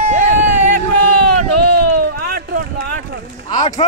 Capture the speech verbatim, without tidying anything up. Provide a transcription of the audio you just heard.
एक रन हो, आठ रन ल, आठ रन। आठ।